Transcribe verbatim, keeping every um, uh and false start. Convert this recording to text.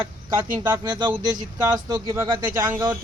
कातीन टाकण्याचा उद्देश इतका असतो की बघा, त्याच्या अंगावर.